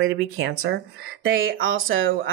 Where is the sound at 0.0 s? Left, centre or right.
Right.